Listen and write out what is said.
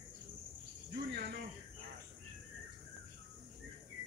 Junior no.